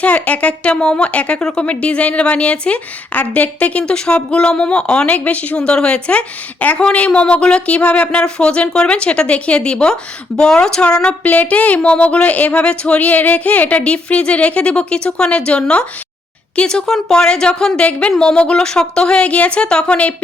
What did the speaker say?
আর এক একটা মোমো এক এক রকমের ডিজাইনের বানিয়েছি, আর দেখতে কিন্তু সবগুলো মোমো অনেক বেশি সুন্দর হয়েছে। এখন এই মোমোগুলো কিভাবে আপনারা ফ্রোজেন করবেন সেটা দেখিয়ে দিব। বড় ছড়ানো প্লেটে এই মোমোগুলো এভাবে ছড়িয়ে রেখে এটা ডিপ ফ্রিজে রেখে দিব কিছুক্ষণের জন্য। কিছুক্ষণ পরে যখন দেখবেন মোমোগুলো শক্ত হয়ে গিয়েছে, তখন এই